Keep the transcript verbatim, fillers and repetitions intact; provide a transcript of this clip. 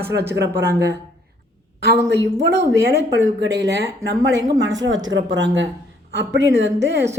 மனசில் வச்சுக்கிற போகிறாங்க? அவங்க இவ்வளோ வேலை பளுவுக்கு இடையில் நம்மளை எங்கே மனசில் வச்சுக்கிற போகிறாங்க அப்படின்னு வந்து.